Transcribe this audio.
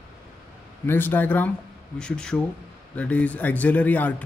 Next diagram we should show, that is axillary artery.